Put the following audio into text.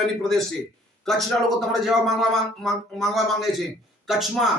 પ્રદેશ છે. કચ્છના લોકો તમારે જવાબ માંગવા માંગે છે. કચ્છમાં.